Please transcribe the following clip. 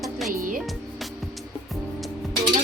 नाही आहे. दोनच.